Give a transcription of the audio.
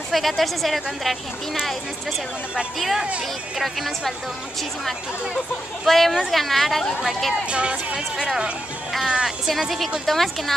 Fue 14-0 contra Argentina, es nuestro segundo partido y creo que nos faltó muchísima actitud. Podemos ganar al igual que todos, pues, pero se nos dificultó más que nada.